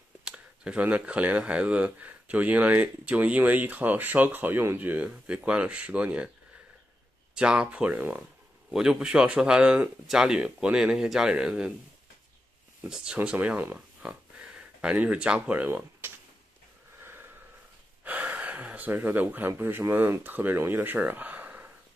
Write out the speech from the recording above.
所以说，那可怜的孩子就因为一套烧烤用具被关了10多年，家破人亡。我就不需要说他家里国内那些家里人成什么样了嘛，哈，反正就是家破人亡。所以说，在乌克兰不是什么特别容易的事儿啊。